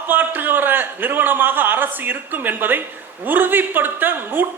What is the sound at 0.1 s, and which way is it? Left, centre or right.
A man's voice, right.